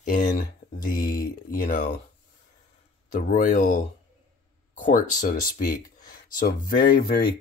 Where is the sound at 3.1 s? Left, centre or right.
Left.